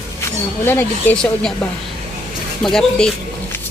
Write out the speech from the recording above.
Wala na gid kay siya unya ba. Mag-update.